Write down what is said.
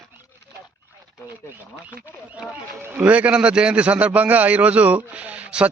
వివేకానంద జయంతి సందర్భంగా ఈరోజు.